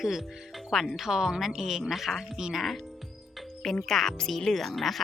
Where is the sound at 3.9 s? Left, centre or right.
Centre.